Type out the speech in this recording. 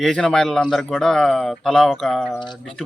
వేసిన మహిళలందరికీ కూడా తలా ఒక దిష్టి.